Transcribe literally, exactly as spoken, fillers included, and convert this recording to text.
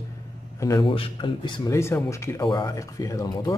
أن المش... الاسم ليس مشكل أو عائق في هذا الموضوع.